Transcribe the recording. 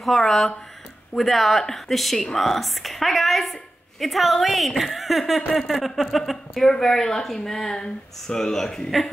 Horror without the sheet mask. Hi guys, it's Halloween. You're a very lucky man. So lucky.